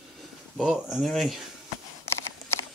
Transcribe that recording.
But anyway,